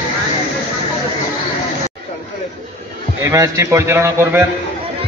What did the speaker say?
এই ম্যাচটি পরিচালনা করবেন।